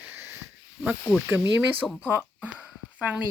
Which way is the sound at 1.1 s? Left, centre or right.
Left.